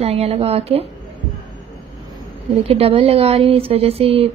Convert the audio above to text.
सिलाइयाँ लगा के। देखिए डबल लगा रही हूँ, इस वजह से ये।